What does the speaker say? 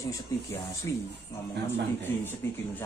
Sing setigi asli ngomong Gampang, setigi, setigi.